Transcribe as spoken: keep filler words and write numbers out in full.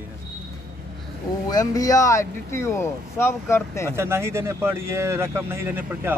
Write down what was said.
वो M V I, D T O सब करते हैं। अच्छा, नहीं देने पर, ये रकम नहीं देने पर क्या?